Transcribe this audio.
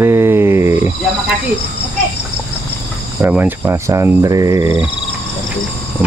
Ya, makasih. Oke. Preman Mas Andre.